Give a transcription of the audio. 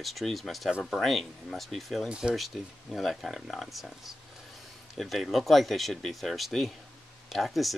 Trees must have a brain. They must be feeling thirsty. You know, that kind of nonsense. If they look like they should be thirsty, cactuses.